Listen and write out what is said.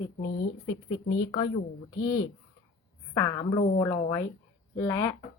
สิทธิ์นี้ 10 สิทธิ์นี้ก็อยู่ที่3 โล 100และ